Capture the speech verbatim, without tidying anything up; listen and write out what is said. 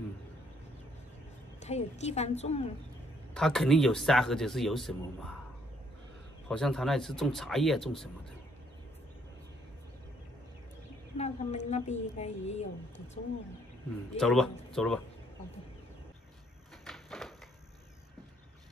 嗯。他有地方种吗？他肯定有山或者是有什么吧？好像他那是种茶叶，种什么的。那他们那边应该也有的种啊。嗯，走了吧，走了吧。好的。